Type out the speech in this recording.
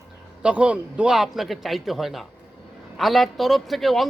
তখন দোয়া আপনাকে চাইতে হয় না, আল্লাহর তরফ থেকে।